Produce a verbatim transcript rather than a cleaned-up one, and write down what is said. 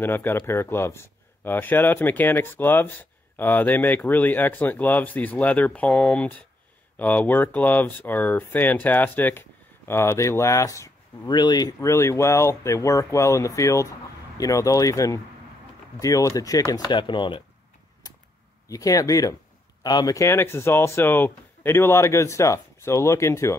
Then I've got a pair of gloves. Uh, shout out to Mechanix Gloves. Uh, they make really excellent gloves. These leather palmed uh, work gloves are fantastic. Uh, they last really, really well. They work well in the field. You know, they'll even deal with a chicken stepping on it. You can't beat them. Uh, Mechanix is also, they do a lot of good stuff, so look into them.